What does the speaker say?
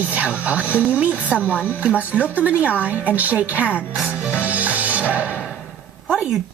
Help us. When you meet someone, you must look them in the eye and shake hands. What are you